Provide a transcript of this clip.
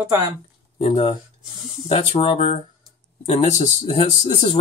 Time. And that's rubber, and this is.